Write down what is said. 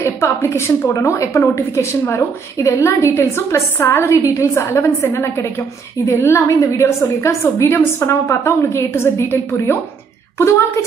எப்போ அப்ளிகேஷன் போடணும், எப்போ நோட்டிஃபிகேஷன் வரும், இது எல்லா டீடைல்ஸும் plus salary details, allowance என்னென்ன கிடைக்கும், இது எல்லாமே இந்த வீடியோல சொல்லியிருக்கேன். So video miss பண்ணாம பார்த்தா உங்களுக்கு A to Z detail புரியும். புது வாழ்க்கை.